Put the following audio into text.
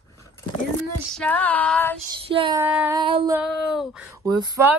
In the shallow, we're far.